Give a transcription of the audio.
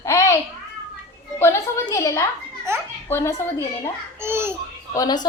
ए, कोणासोबत गेलेला? कोणासोबत गेलेला? कोणासोबत?